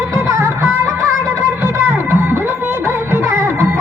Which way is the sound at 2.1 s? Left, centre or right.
Right.